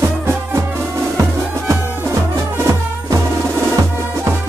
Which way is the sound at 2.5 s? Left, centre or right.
Right.